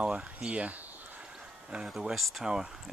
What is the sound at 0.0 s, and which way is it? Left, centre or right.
Speech, centre.